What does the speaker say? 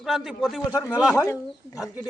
সংক্রান্তি প্রতি বছর মেলা হয় ধানকিডি।